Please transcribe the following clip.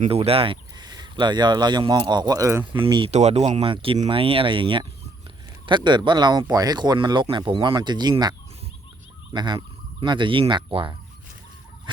ดูได้ เรายังมองออกว่าเออ มันมีตัวด้วงมากินไหมอะไรอย่างเงี้ย ถ้าเกิดว่าเราปล่อยให้โคนมันรกเนี่ย ผมว่ามันจะยิ่งหนัก นะครับ น่าจะยิ่งหนักกว่า